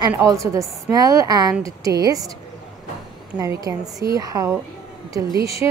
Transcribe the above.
And also the smell and taste. Now you can see how delicious.